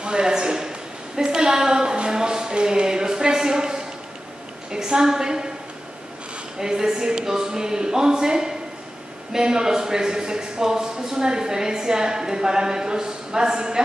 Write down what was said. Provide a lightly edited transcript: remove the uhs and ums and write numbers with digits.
Modelación. De este lado tenemos los precios ex ante, es decir, 2011, menos los precios ex post. Es una diferencia de parámetros básica.